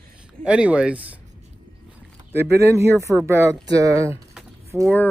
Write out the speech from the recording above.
Anyways, they've been in here for about 4